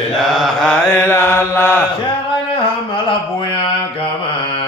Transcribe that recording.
Ilaha illallah. Sɛkɛnɛ Hamala bonya kama.